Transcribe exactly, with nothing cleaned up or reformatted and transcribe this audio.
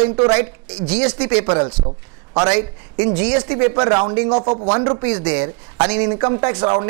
To write G S T paper also. Alright, in G S T paper rounding off of one rupee is there, and in income tax rounding.